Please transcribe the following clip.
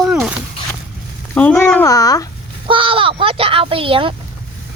น้องด้วงเหรอ พ่อบอกพ่อจะเอาไปเลี้ยง